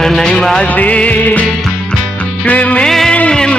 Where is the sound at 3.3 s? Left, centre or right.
Left.